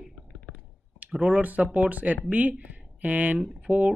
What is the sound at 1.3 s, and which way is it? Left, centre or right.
Speech, right.